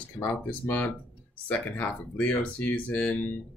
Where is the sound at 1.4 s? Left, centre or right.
Left.